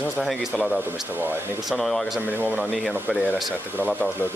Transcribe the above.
Se on sitä henkistä latautumista vaan. Ja niin kuin sanoin jo aikaisemmin, niin huomenna on niin hieno peli edessä, että kyllä lataus löytyy.